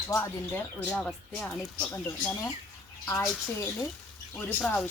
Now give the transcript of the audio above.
അപ്പോൾ അതിന്റെ ഒരു അവസ്ഥയാണ് ഇപ്പോൾ കണ്ടു. ഞാൻ ആഴ്ചയിൽ ഒരു പ്രാവശ്യം.